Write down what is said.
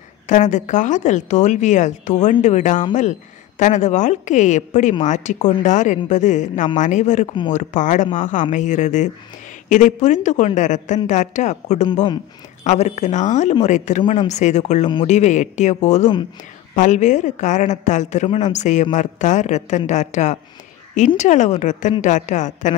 தனது காதல் தோல்வியால் துவண்டு விடாமல் தனது வாழ்க்கையை எப்படி மாற்றிக்கொண்டார் என்பது நம் அனைவருக்கும் ஒரு பாடமாக அமைகிறது. இதை புரிந்து கொண்ட ரத்தன் டாட்டா குடும்பம் அவருக்கு 4 முறை திருமணம் செய்து கொள்ளும் முடிவை எட்டிய போதும் பல்வேறு காரணத்தால் திருமணம் செய்ய மறுத்தார் ரத்தன் டாட்டா. இன்றளவும் ரத்தன் டாட்டா தனது